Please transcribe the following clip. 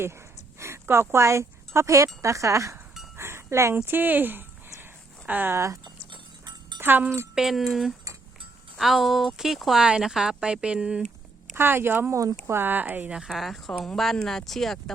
ก่อควายพ่อเพชรนะคะ แหล่งที่ ทำเป็น เอาขี้ควายนะคะ ไปเป็นผ้าย้อมมูลควายนะคะ ของบ้านนาเชือก